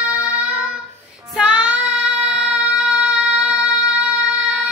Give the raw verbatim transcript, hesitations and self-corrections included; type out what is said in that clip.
সা।